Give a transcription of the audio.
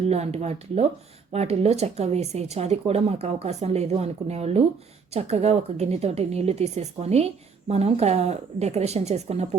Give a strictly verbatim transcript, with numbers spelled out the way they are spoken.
లాంటి వాటిల్లో వాటిల్లో చక్కగా వేసేయచ్చు. అది కూడా మాకు అవకాశం లేదు అనుకునే వాళ్ళు చక్కగా ఒక గిన్నెతోటి నీళ్లు తీసేసుకొని మనం క డెకరేషన్ చేసుకున్న.